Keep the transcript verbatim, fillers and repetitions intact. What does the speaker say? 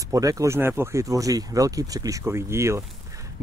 Spodek ložné plochy tvoří velký překlíškový díl.